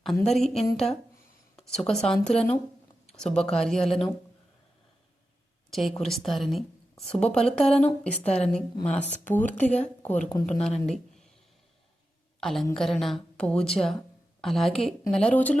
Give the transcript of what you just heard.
అందరి ఇంట సుఖశాంతులను, శుభకార్యాలను చేకూరుస్తారని, శుభ ఫలితాలను ఇస్తారని మనస్ఫూర్తిగా కోరుకుంటున్నానండి. అలంకరణ, పూజ, అలాగే నెల రోజులు.